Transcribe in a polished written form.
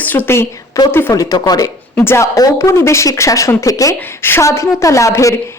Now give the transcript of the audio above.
স্মৃতি প্রতিফলিত করে, যা ঔপনিবেশিক শাসন থেকে স্বাধীনতা লাভের।